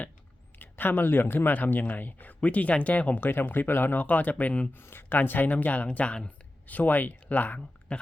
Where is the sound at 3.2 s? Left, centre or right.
Left.